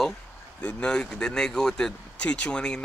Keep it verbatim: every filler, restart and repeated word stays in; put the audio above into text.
The nigga, the nigga with the teach you any.